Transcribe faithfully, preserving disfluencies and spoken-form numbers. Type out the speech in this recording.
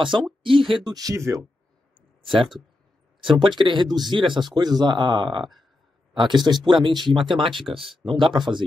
Irredutível, certo? Você não pode querer reduzir essas coisas a, a, a questões puramente matemáticas. Não dá para fazer.